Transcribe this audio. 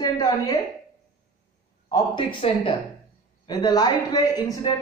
On a optic center. When the light ray incident